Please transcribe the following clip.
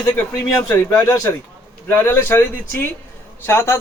একটা premium sari, bridal sari, ব্রাইডালের sari দিচ্ছি 7,000।